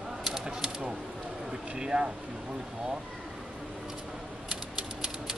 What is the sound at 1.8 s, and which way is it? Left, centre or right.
Speech, right.